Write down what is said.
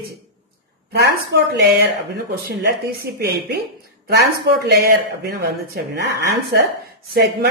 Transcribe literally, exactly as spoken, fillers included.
Transport layer அப்படின்னு கொஸ்டின்ல TCP IP transport layer அப்படின்னு வந்துச்சு அப்படின்னா ஆன்சர் செக்மெண்ட்.